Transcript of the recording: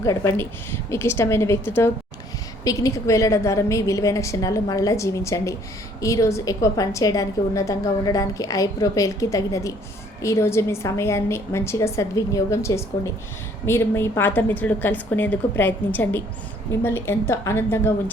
గడపండి. మీకు ఇష్టమైన వ్యక్తితో పిక్నిక్కు వెళ్ళడం ద్వారా మీ విలువైన క్షణాలు మరలా జీవించండి. ఈరోజు ఎక్కువ పని చేయడానికి, ఉన్నతంగా ఉండడానికి హై ప్రొఫైల్కి తగినది. ఈరోజు మీ సమయాన్ని మంచిగా సద్వినియోగం చేసుకోండి. మీరు మీ పాత మిత్రులు కలుసుకునేందుకు ప్రయత్నించండి. మిమ్మల్ని ఎంతో ఆనందంగా ఉంచే.